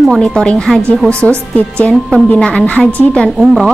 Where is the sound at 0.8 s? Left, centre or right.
Left.